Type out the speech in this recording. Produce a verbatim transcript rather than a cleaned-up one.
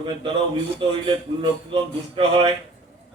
দ্বারা অভিভূত হইলে কুললক্ষ্মীগণ দুষ্ট হয়।